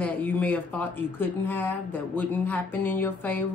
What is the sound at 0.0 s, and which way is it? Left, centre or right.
Speech, centre.